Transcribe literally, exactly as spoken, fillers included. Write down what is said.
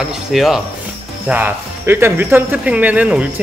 주세요. 자, 일단 뮤턴트 팩맨은 올챙.